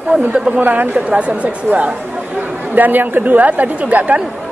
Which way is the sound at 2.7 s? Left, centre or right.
Right.